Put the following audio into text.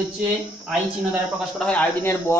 হচ্ছে আই চিহ্ন দ্বারা প্রকাশ করা হয়। আয়োডিনের।